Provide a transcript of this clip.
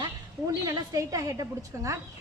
ஊண்டி நல்லா ஸ்ட்ரைட்டாக ஹெட்டை பிடிச்சிக்கோங்க.